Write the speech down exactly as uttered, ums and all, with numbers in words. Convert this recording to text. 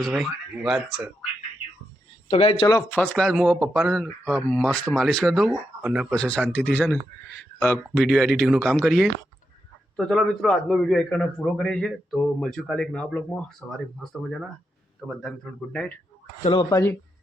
ભાઈ, વાત છે. તો ગાઈસ, ચલો, ફર્સ્ટ ક્લાસ હું હવે પપ્પાને અ, મસ્ત માલિશ કરી દઉં અને પછી શાંતિથી છે ને વિડીયો એડિટિંગનું કામ કરીએ. તો ચલો મિત્રો, આજનો વિડીયો એકનો પૂરો કરીએ છીએ. તો મળશું કાલે એક નવા બ્લોગમાં સવારે મસ્ત મજાના. તો બધા મિત્રો, ગુડ નાઇટ. ચલો પપ્પાજી.